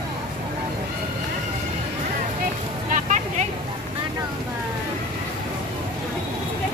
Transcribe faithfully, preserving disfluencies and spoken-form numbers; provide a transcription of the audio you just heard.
Eh, delapan deh. Ano, Mbak?